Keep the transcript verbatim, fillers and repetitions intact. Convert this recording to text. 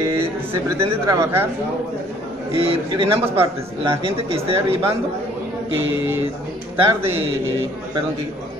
Eh, se pretende trabajar eh, en ambas partes, la gente que esté arribando, que tarde, eh, perdón, que